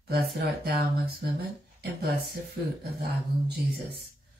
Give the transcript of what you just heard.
Blessed art thou amongst women, and blessed is the fruit of thy womb, Jesus.